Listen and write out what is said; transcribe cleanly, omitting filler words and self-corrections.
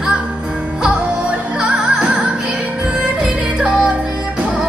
홀랑이는 이리저리.